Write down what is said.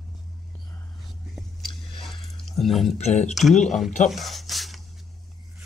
And then play stool on top.